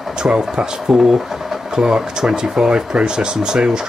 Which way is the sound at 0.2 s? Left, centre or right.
Right.